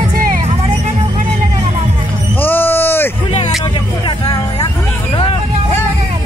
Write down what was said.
আবার এখানে ওখানে লেগে গেল। ওই খুলে গেল। ওটা ফুটাটা এখনই হলো।